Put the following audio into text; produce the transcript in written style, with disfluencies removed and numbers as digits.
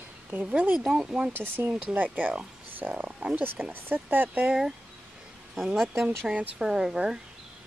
They really don't want to seem to let go. So I'm just going to sit that there and let them transfer over.